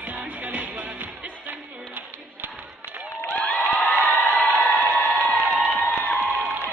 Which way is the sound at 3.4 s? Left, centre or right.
Left.